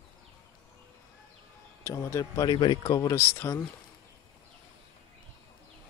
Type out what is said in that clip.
আমাদের পারিবারিক কবরস্থান।